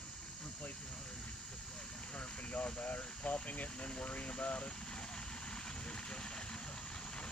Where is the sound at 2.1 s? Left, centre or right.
Left.